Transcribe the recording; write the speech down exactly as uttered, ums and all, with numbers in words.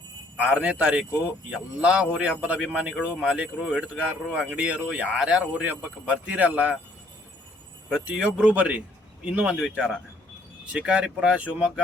ಆರನೇ ತಾರೀಕು ಎಲ್ಲ ಹೋರಿ ಹಬ್ಬದ ಅಭಿಮಾನಿಗಳು, ಮಾಲೀಕರು, ಹಿಡಿತಗಾರರು, ಅಂಗಡಿಯರು, ಯಾರ್ಯಾರು ಹೋರಿ ಹಬ್ಬಕ್ಕೆ ಬರ್ತೀರಲ್ಲ, ಪ್ರತಿಯೊಬ್ಬರು ಬರ್ರಿ. ಇನ್ನೂ ಒಂದು ವಿಚಾರ, ಶಿಕಾರಿಪುರ, ಶಿವಮೊಗ್ಗ.